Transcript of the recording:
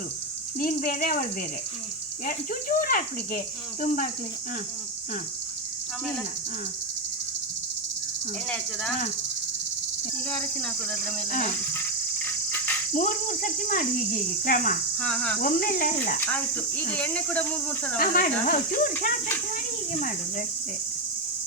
ನೀನು ಬೇರೆ, ಅವಳು ಬೇರೆ. ಚೂರು ಚೂರು ಹಾಕ್ಲಿಕ್ಕೆ, ತುಂಬ ಹಾಕ್ಲಿಕ್ಕೆ. ಹಾಂ ಹಾಂ. ಆಮೇಲೆ? ಹಾಂ. ಎಣ್ಣೆ ಹಚ್ಚುದಾ? ಹಾಂ. ಈಗ ಅರಶಿನ ಹಾಕುದು ಅದ್ರ ಮೇಲೆ? ಹಾಂ, ಮೂರು ಮೂರು ಸರ್ತಿ ಮಾಡು ಹೀಗೆ ಹೀಗೆ ಕ್ರಮ. ಹಾ ಹಾ ಒಮ್ಮೆಲೆ ಅಲ್ಲ. ಆಯ್ತು, ಈಗ ಎಣ್ಣೆ ಕೂಡ ಮೂರ್ ಮೂರ್ ಸಲ ಮಾಡು. ಹೌದು, ಚೂರು ಶಾರ್ಟ್ ಮಾಡಿ ಹೀಗೆ ಮಾಡುದು ಅಷ್ಟೇ.